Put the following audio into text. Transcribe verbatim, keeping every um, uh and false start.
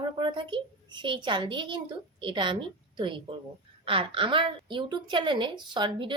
করে থাকি, সেই চাল দিয়ে কিন্তু এটা আমি তৈরি করব। আর আমার ইউটিউব চ্যানেলে শর্ট ভিডিও।